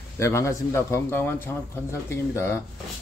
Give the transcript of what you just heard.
네, 반갑습니다. 건강원 창업 컨설팅입니다.